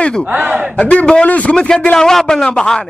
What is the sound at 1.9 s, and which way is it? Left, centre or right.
Speech, centre.